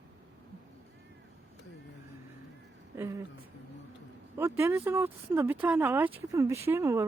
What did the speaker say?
Evet. O denizin ortasında bir tane ağaç gibi bir şey mi var?